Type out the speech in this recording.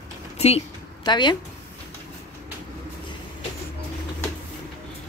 Sí, ¿está bien?